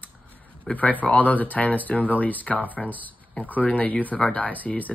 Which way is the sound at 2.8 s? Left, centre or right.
Centre.